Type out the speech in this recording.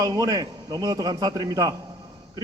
응원에 너무나도 감사드립니다.